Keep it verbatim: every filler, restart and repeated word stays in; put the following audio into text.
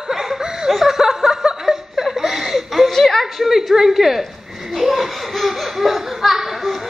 Did you actually drink it?